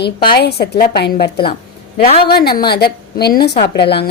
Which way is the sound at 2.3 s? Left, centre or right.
Left.